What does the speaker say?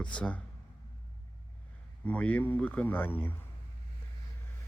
В моєму виконанні.